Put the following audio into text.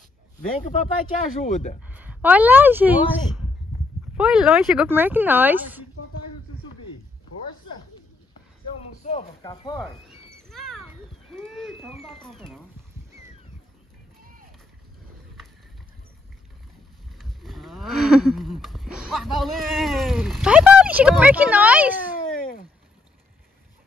Vem que o papai te ajuda. Olha, gente. Corre. Foi longe, chegou primeiro que nós. Aqui que o papai ajuda você a subir. Força. Você almoçou pra ficar forte? Não. Ih, então não dá conta não. Vai, Paulinho! Vai, Paulinho, chega primeiro que nós.